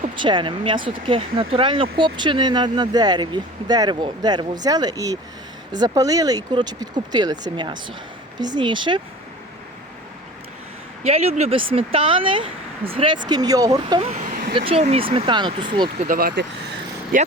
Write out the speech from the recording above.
Копченим. М'ясо таке натурально копчене на дереві. Дерево взяли і запалили, і, коротше, підкоптили це м'ясо. Пізніше. Я люблю без сметани, з грецьким йогуртом. Для чого мені сметану ту солодку давати? Я